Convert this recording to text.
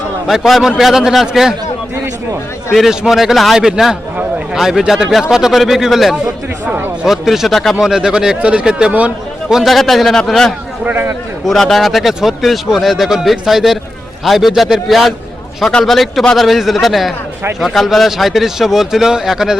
ভাই, কয় মন পেঁয়াজ আনছেন আজকে? 30 মন। 30 মন। এগুলো হাইব্রিড না? হাইব্রিড জাতের পেঁয়াজ কত করে বিক্রি করলেন? 3600 টাকা মনে। দেখুন 41 কেজি মন। কোন জায়গাতে ছিলেন আপনারা? পুরাডাঙ্গা থেকে। 36 মন। এই দেখুন বিগ সাইজের হাইব্রিড জাতের পেঁয়াজ। সকালবেলা একটু বাজার বেশি ছিল, তাই না? সকালবেলা 3700 বলছিল, এখন।